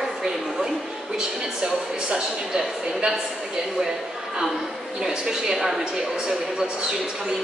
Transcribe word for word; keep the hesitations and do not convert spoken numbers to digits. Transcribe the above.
three D modelling, which in itself is such an in-depth thing. That's, again, where, um, you know, especially at R M I T also, we have lots of students coming in.